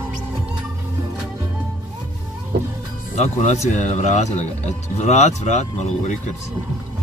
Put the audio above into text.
Tako nacijenjena vrata da ga, eto, vrat, malo u rikverc.